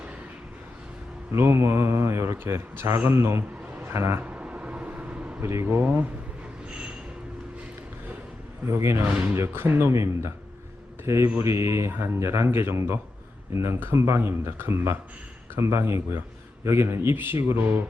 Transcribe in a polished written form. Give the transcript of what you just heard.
룸은 이렇게 작은 룸 하나, 그리고 여기는 이제 큰 룸입니다. 테이블이 한 11개 정도 있는 큰 방입니다. 큰 방. 큰 방이고요. 여기는 입식으로.